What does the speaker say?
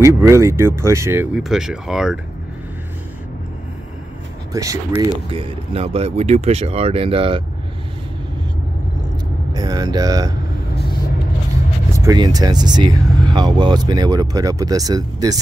We really do push it. We push it hard. Push it real good. No, but we do push it hard, and it's pretty intense to see how well it's been able to put up with us. This